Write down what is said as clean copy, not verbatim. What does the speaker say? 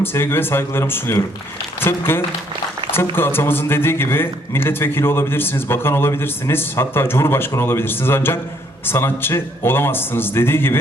Sevgi ve saygılarımı sunuyorum. Tıpkı atamızın dediği gibi milletvekili olabilirsiniz, bakan olabilirsiniz, hatta cumhurbaşkanı olabilirsiniz ancak sanatçı olamazsınız dediği gibi.